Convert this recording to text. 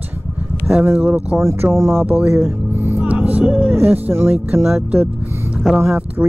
Having the little control knob over here, it's instantly connected. I don't have to